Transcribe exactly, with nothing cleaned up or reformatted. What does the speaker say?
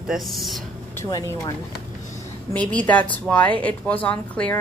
This to anyone. Maybe that's why it was on clearance.